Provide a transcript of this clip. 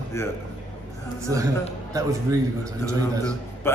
Yeah. So that was really good. I enjoyed that. But